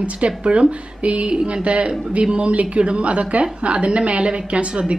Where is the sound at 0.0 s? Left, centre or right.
Right.